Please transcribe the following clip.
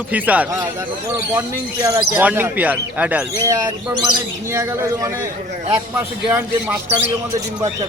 Fischer. হ্যাঁ, দেখো, বড় বন্ডিং পেয়ার আছে। Bonding pair, adult. এ একবার মানে নিয়ে গেলে মানে এক মাস গ্যারান্টি, মাসখানেকের মধ্যে ডিম বাচ্চা।